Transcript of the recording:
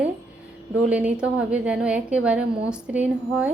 ডলে নিতে হবে যেন একেবারে মসৃণ হয়।